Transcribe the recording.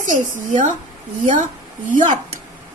Says Y, Y, yacht.